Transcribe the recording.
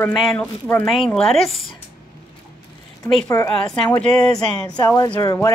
Romaine lettuce. It can be for sandwiches and salads.